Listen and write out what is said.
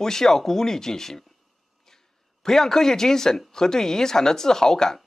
不需要孤立进行。培养科学精神和对遗产的自豪感。